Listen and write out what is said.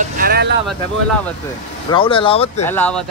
अरे अहलावत है वो, अहलावत। राहुल अहलावत। अहलावत।